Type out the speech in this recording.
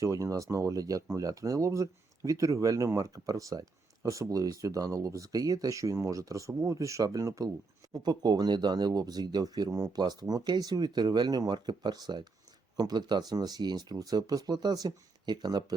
Сьогодні у нас на огляді акумуляторний лобзик від торгівельної марки Parkside. Особливістю даного лобзика є те, що він може трансформуватись в шабельну пилу. Упакований даний лобзик йде у фірмовому пластиковому кейсі від торгівельної марки Parkside. В комплектації у нас є інструкція по експлуатації, яка написана.